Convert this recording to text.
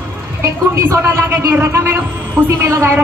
एक कुंडी सोटा लाके घेर रखा, मैं उसी में लगाए।